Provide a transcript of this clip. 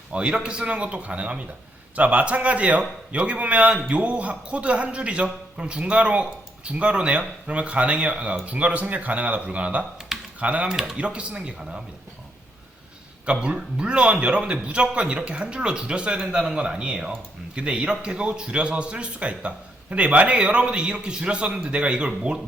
이렇게 쓰는 것도 가능합니다. 자, 마찬가지예요. 여기 보면 요 코드 한 줄이죠. 그럼 중괄호네요. 그러면 가능해요. 아, 중괄호 생략 가능하다, 불가능하다? 가능합니다. 이렇게 쓰는 게 가능합니다. 그러니까 물론 여러분들 무조건 이렇게 한 줄로 줄여 써야 된다는 건 아니에요. 근데 이렇게도 줄여서 쓸 수가 있다. 근데 만약에 여러분들이 이렇게 줄여 썼는데 내가 이걸